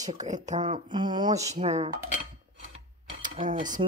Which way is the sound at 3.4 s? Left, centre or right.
Right.